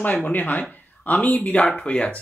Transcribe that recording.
সময় মনে হয় আমি বিরাট হয়ে আছি।